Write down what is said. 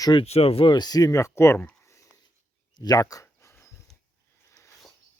В сім'ях корм. Як?